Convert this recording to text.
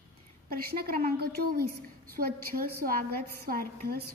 प्रश्न क्रमांक 24. स्वच्छ, स्वागत, स्वार्थ.